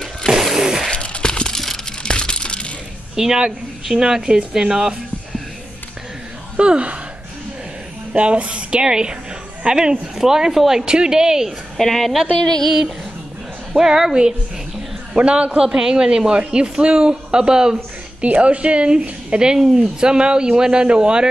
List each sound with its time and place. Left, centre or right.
0.2 s a sound: centre
0.6 s a sound: centre
0.9 s a sound: left
3.2 s speech: centre
6.5 s speech: right
8.1 s a man's voice: right; by 11.5 s centre
11.7 s a woman's voice: centre
13.7 s speech: centre
15.1 s a man's voice: right
18.2 s a man's voice: right
19.6 s speech: centre
20.0 s a man's voice: right